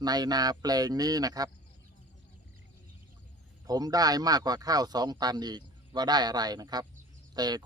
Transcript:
ในนาแปลงนี้นะครับ ผมได้มากกว่าข้าว2 ตันอีกว่าได้อะไรนะครับ แต่